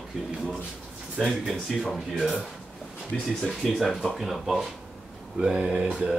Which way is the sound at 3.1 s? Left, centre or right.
Centre.